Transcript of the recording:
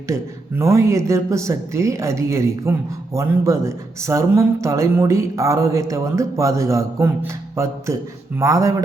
8. நோய் எதிர்ப்பு சக்தியை அதிகரிக்கும். 9. சருமம் தலைமுடி ஆரோக்கியத்தை பாதுகாக்கும். 10. மாதவிடாய்.